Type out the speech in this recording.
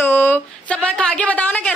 तो सब खा के बताओ ना।